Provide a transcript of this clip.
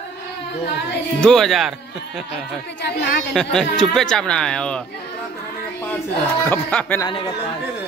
2000। चुप्पे चाप नहाए हो, कपड़ा पहनाने का 5।